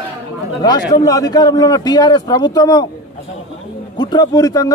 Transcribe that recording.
రాష్ట్రంలో అధికారంలో ఉన్న టీఆర్ఎస్ ప్రభుత్వము కుట్రపూరితంగా.